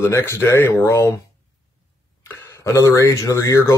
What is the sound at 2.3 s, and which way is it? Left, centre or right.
Speech, left.